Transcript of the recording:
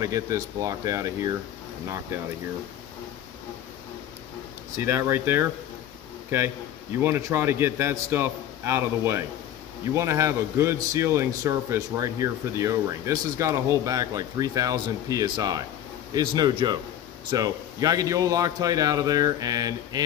To get this blocked out of here, knocked out of here. See that right there? Okay, you want to try to get that stuff out of the way. You want to have a good sealing surface right here for the O-ring. This has got to hold back like 3,000 PSI. It's no joke. So you gotta get the old Loctite out of there and